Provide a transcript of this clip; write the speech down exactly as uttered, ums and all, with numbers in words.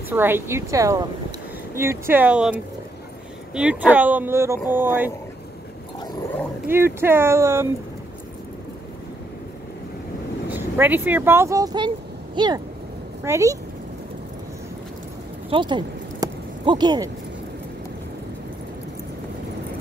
That's right, you tell him. You tell him. You tell him, little boy. You tell him. Ready for your ball, Zoltan? Here. Ready? Zoltan, go get it.